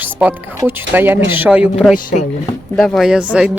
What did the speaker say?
Спадки хочу, та я мішаю пройти. Давай я зайду.